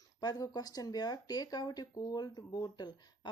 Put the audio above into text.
پَتہٕ گوٚو کوسچن بیٛاکھ، take out a cold bottle.